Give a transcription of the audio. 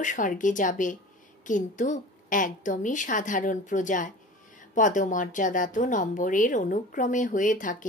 স্বর্গে যাবে, কিন্তু একদমই সাধারণ প্রজায়। পদমর্যাদা তো নম্বরের অনুক্রমে হয়ে থাকে।